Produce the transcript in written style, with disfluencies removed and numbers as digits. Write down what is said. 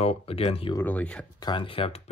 So again, you really kind of have to